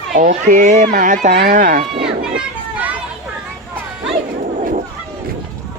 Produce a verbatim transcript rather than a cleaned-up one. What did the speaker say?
โอเคมาจ้า